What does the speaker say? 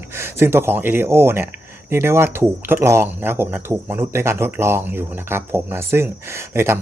ซึ่งตัวของเอลิโอเนี่ยเรียกได้ว่าถูกทดลองนะครับผมนะถูกมนุษย์ในการทดลองอยู่นะครับผมนะซึ่งเลยทำ